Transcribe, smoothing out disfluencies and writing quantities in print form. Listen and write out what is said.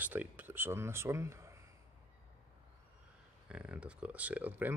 Type that's on this one. And I've got a set of Brembo.